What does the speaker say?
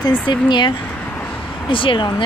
Intensywnie zielony.